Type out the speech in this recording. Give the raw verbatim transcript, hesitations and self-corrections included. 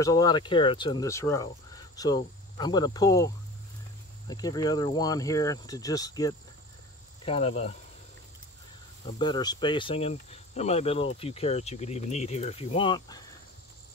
There's a lot of carrots in this row. So I'm gonna pull like every other one here to just get kind of a, a better spacing, and there might be a little few carrots you could even eat here if you want.